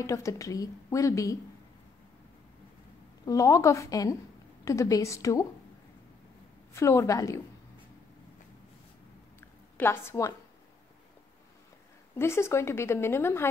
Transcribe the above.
Of the tree will be log of n to the base 2 floor value plus 1. This is going to be the minimum height.